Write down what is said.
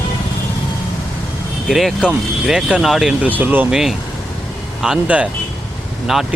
கிரேக்க நாடு என்று சொல்லுவோமே, அந்த நாட்டில்.